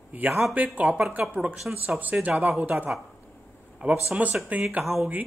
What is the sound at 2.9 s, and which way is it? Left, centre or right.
Speech, centre.